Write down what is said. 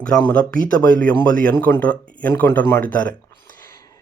ಗ್ರಾಮದ ಪೀತಬೈಲು ಎಂಬಲ್ಲಿ ಎನ್ಕೌಂಟರ್ ಮಾಡಿದ್ದಾರೆ.